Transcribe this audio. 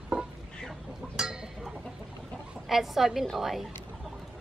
Add soybean oil.